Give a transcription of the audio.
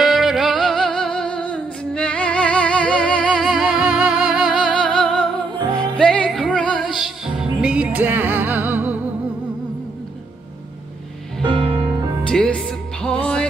Burdens now, they crush me down. Disappointment.